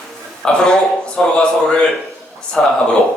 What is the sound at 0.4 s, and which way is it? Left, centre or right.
A man's voice, centre.